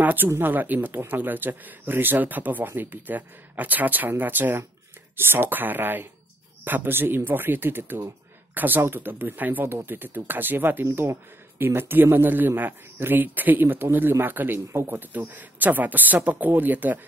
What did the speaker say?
Chu hnoh la eima tao hnoh la cha result phapa vaw hnei pi ta, a châ châna cha sawhkhâ rai phapazy eima vaw hria tyh ta tu, Khazoh tawhta byhnâ eima vaw dao tyh ta tu, khazia vâta eima dao, eima tiamana lymâ, riethei eima taona lymâ kha lei eima hmô khao ta tu, chavâta sapa kaw liata.